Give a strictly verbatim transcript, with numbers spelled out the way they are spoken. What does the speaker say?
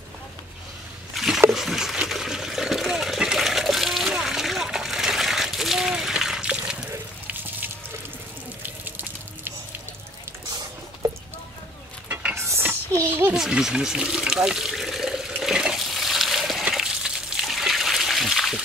Mis, mis, mis. Mis, mis, mis.